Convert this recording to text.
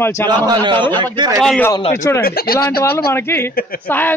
వాళ్ళు చాలా మంది ఉంటారు. వాళ్ళు చూడండి, ఇలాంటి వాళ్ళు మనకి సహాయం.